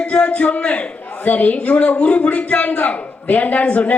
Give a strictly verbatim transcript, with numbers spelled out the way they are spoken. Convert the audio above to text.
சொன்னேன். சரி. இவனை உரு பிடிக்கான்தான். வேண்டான்னு சொன்ன.